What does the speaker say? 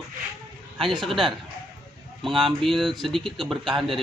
Hanya sekedar mengambil sedikit keberkahan dari.